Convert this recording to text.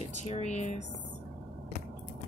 Sagittarius.